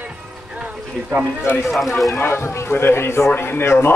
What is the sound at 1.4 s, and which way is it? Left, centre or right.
A man's voice, left.